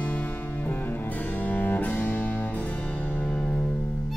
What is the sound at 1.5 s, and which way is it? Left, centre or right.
Music, left.